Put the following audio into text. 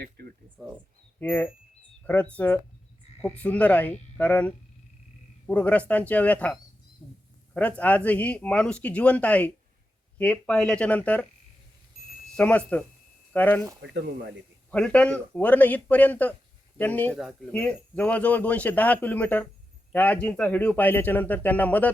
Activity. हो. हे खरंच खूप सुंदर आहे, कारण पूरग्रस्तांच्या व्यथा खरंच आजही माणुसकी जिवंत आहे हे पाहिल्याच्या नंतर समजतं. कारण फलटणहून आले ते. फलटण वर्ण इथपर्यंत त्यांनी ही 210 किलोमीटर. जवळजवळ 210 किलोमीटर ह्या आजींचा व्हिडिओ पाहिल्याच्या नंतर त्यांना मदत.